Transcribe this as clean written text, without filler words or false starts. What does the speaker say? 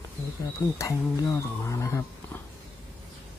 นี่ก็เพิ่งแทงยอดออกมานะครับ